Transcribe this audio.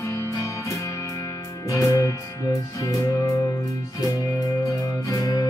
It's the silly serenade.